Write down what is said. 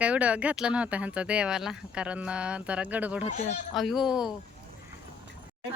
काय एवढं घातलं नव्हतं ह्यांचा देवाला, कारण जरा गडबड होते. अयो.